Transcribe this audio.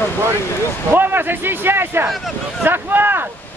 Вова, защищайся! Захват!